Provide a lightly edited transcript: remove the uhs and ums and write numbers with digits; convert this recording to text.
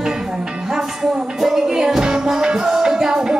Heart's gonna break again. I got.